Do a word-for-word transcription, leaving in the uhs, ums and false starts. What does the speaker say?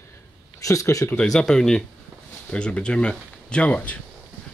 Wszystko się tutaj zapełni, także będziemy działać.